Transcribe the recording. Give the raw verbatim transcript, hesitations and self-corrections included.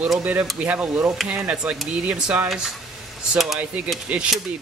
Little bit of, we have a little pan that's like medium sized, so I think it, it should be.